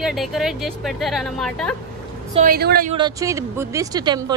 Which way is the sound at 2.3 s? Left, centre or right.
Right.